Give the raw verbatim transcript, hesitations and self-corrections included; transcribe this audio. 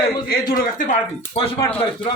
এই দুটো কাটতে পারবি, পয়সা পারতে পারিস তোরা।